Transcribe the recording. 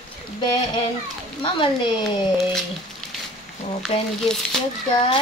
Be and Mama Lay. Open gift siya, guys.